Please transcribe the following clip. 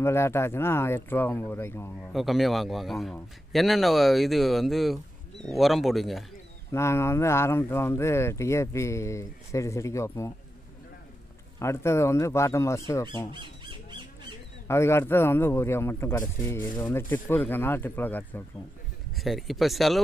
ரொம்ப லேட்டாச்சுன்னா 8 ரூபா 9 ரூபாய்க்கு வாங்குவோம். கம்மியாக வாங்குவாங்க. வாங்குவோம். என்னென்ன இது வந்து உரம் போடுவீங்க? நாங்கள் வந்து ஆரம்பத்தில் வந்து டிஏபி செடி செடிக்கு வைப்போம். அடுத்தது வந்து பாட்டம் பாசு வைப்போம். அதுக்கு அடுத்தது வந்து யூரியா மட்டும் கடைசி. இது வந்து டிப்பு இருக்குன்னா டிப்பில் கரைச்சி விட்ருவோம். சரி, இப்போ செலவு.